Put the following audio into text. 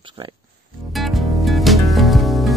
Subscribe.